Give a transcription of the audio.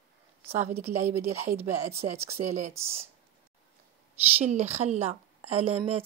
صافي ديك اللعيبة ديال حيد بعد ساعتك سالات. الشيء اللي خلى علامات.